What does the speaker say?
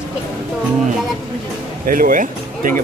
Sikit untuk darah tinggi. Elok eh. Thank you.